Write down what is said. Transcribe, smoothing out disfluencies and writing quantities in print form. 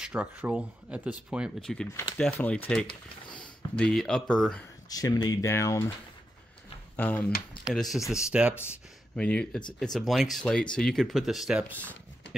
Structural at this point, but you could definitely take the upper chimney down. And this is the steps. I mean, it's a blank slate, so you could put the steps